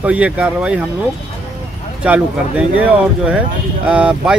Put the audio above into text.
तो ये कार्रवाई हम लोग चालू कर देंगे और जो है 22।